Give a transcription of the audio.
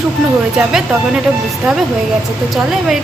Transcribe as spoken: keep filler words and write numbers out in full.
শুকনো হয়ে যাবে, তখন এটা বুঝতে হবে হয়ে গেছে। তো চলো এবার।